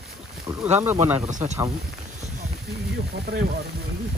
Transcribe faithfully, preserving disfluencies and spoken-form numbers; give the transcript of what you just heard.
राम्रो बनाएको रहेछ ठाउँ। यो खतरै भएर।